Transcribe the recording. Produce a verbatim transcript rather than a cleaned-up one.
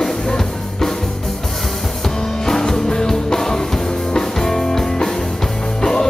Got to build up.